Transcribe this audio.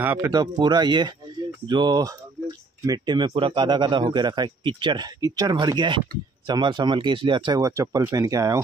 यहाँ पे तो पूरा ये जो मिट्टी में पूरा कादा कादा होके रखा है, कीचड़ कीचड़ भर गया है। संभाल संभाल के, इसलिए अच्छा हुआ चप्पल पहन के आया हूँ।